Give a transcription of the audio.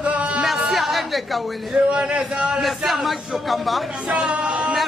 Merci à Aigle Kawele. Merci à Mike Lokamba.